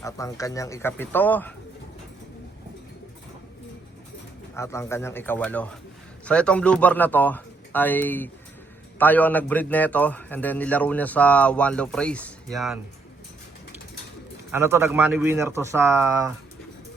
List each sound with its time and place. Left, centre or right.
0.0 s speech: centre
4.5 s a man's voice: centre
14.5 s speech: centre